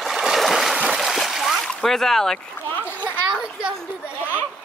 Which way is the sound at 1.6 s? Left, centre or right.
Centre.